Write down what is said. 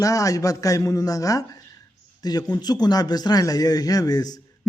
अजिबात काही म्हणू नका, तिच्याकडून चुकून अभ्यास राहिला ह्या वेळेस.